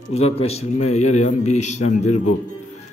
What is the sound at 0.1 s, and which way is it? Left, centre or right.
A man's voice, left.